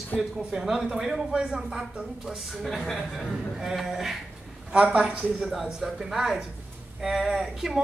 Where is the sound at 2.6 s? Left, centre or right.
Centre.